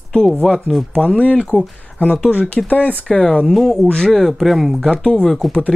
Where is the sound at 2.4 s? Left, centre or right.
Left.